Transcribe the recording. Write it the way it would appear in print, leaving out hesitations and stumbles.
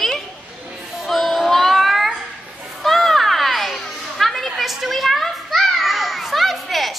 4, 5. How many fish do we have? 5. 5 fish.